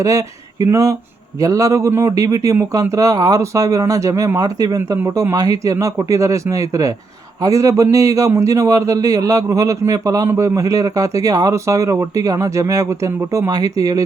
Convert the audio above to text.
ಇನ್ನು ಎಲ್ಲರಿಗೂ DBT ಮುಖಾಂತರ 6,000 ಹಣ ಜಮೆ ಮಾಡ್ತೀವಿ ಅಂತಂದ್ಬಿಟ್ಟು ಮಾಹಿತಿಯನ್ನು ಕೊಟ್ಟಿದ್ದಾರೆ ಸ್ನೇಹಿತರೆ. ಹಾಗಿದ್ರೆ ಬನ್ನಿ, ಈಗ ಮುಂದಿನ ವಾರದಲ್ಲಿ ಎಲ್ಲ ಗೃಹಲಕ್ಷ್ಮಿಯ ಫಲಾನುಭವಿ ಮಹಿಳೆಯರ ಖಾತೆಗೆ 6,000 ಒಟ್ಟಿಗೆ ಹಣ ಜಮೆ ಆಗುತ್ತೆ ಅಂದ್ಬಿಟ್ಟು ಮಾಹಿತಿ ಹೇಳಿ.